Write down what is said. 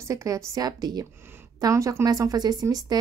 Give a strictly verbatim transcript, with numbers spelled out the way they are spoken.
Secreto se abria. Então, já começam a fazer esse mistério.